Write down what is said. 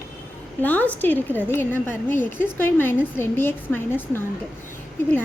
Last இருக்கிறது என்ன பாருங்கள், X square minus 2 X minus 4. இதில்.